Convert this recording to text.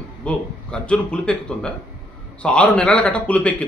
ఖర్జూరం పులిపెక్కుతుందా? సో 6 నెలల కట్ట పులిపెక్కింది.